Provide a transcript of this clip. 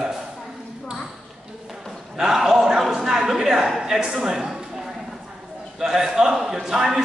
Now, oh, that was nice. Look at that. Excellent. Go ahead. Up. Your time is.